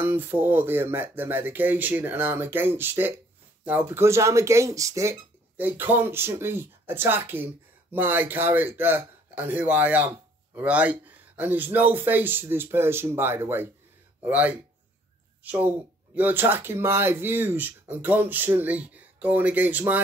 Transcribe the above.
For the medication, and I'm against it. Now, because I'm against it, they constantly attacking my character and who I am, all right? And there's no face to this person, by the way, all right? So you're attacking my views and constantly going against my